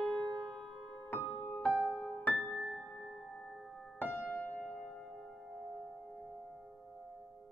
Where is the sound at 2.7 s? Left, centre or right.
Centre.